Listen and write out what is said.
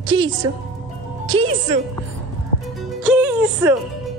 Que isso? Que isso? Que isso?